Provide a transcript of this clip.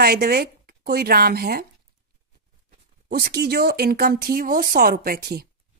By the way कोई राम है, उसकी जो इनकम थी वो 100 रुपए थी।